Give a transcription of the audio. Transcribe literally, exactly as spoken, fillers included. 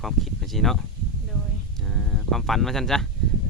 ความคิดไปซี่เนาะ โดย อ่าความฝันว่าซั่นจ้ะ.